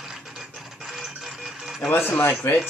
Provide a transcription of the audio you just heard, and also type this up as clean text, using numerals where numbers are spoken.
It wasn't my grid.